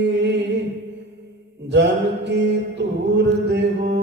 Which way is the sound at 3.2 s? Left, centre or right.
Right.